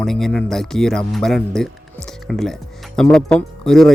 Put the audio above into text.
ഇങ്ങനെ ഉണ്ടാക്കി ഒരു അമ്പലമുണ്ട്, കണ്ടില്ലേ. നമ്മളപ്പം ഒരു.